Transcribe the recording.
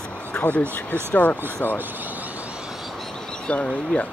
Cottage Historical Site. So yeah,